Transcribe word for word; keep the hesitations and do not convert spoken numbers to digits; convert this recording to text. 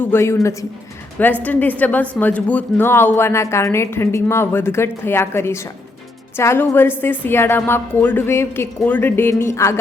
ગયું નથી. Western disturbance મજબૂત ન આવવાના કારણે ઠંડીમાં વધઘટ થયા કરી છે. ચાલુ વર્ષે શિયાળામાં કોલ્ડ વેવ કે કોલ્ડ ડેની આગાહી.